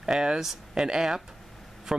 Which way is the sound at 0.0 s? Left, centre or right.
Centre.